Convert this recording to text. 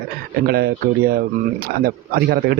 எங்களுக்கு உரிய அந்த அதிகாரத்தை.